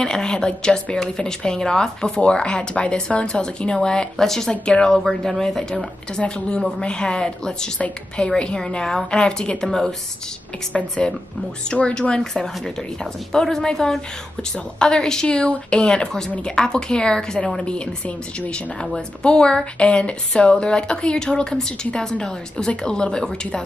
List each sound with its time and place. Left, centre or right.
0.0 s a woman's voice: centre
9.7 s a woman's voice: centre
10.7 s a woman's voice: left